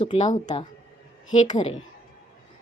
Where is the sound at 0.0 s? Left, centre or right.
Left.